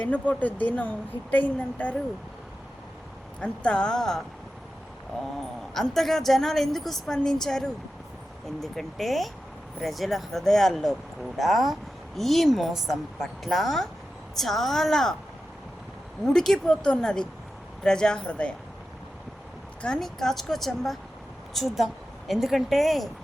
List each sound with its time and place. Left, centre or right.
0.0 s speech: centre
3.4 s speech: centre
5.7 s speech: centre
16.2 s speech: centre
20.0 s speech: centre